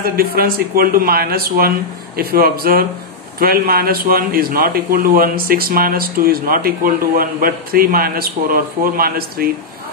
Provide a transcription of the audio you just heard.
The difference equal to minus 1. If you observe, 12 minus 1 is not equal to 1, 6 minus 2 is not equal to 1, but 3 minus 4 or 4 minus 3.